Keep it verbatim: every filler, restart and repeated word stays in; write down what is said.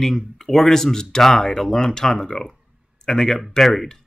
Meaning organisms died a long time ago and they got buried.